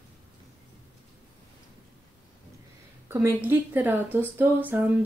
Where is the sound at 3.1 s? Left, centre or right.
Centre.